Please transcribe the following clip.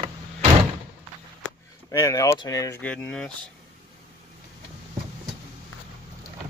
Man, the alternator's good in this.